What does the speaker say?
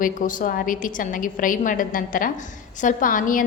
So ಆ ರೀತಿ ಚೆನ್ನಾಗಿ ಫ್ರೈ ಮಾಡಿದ ನಂತರ ಸ್ವಲ್ಪ ಆನಿಯನ್.